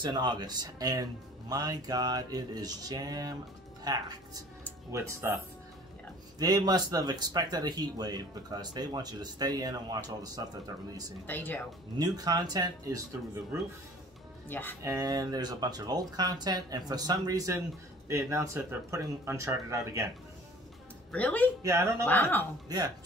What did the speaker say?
In August, and my God, it is jam-packed with stuff. Yeah. They must have expected a heat wave because they want you to stay in and watch all the stuff that they're releasing. They do. New content is through the roof. Yeah. And there's a bunch of old content, and for some reason, they announced that they're putting Uncharted out again. Really? Yeah, I don't know why. Yeah.